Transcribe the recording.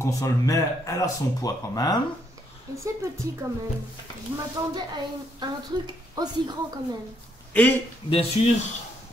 Console, mais elle a son poids quand même. Et c'est petit quand même. Je m'attendais à un truc aussi grand quand même. Et bien sûr,